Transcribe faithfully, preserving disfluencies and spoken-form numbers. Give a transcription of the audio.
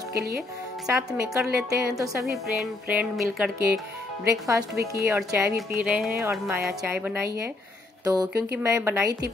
के लिए साथ में कर लेते हैं। तो सभी फ्रेंड फ्रेंड मिल कर के ब्रेकफास्ट भी किए और चाय भी पी रहे हैं और माया चाय बनाई है। तो क्योंकि मैं बनाई थी।